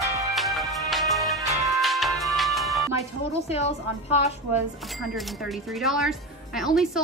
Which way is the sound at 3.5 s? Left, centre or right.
Centre.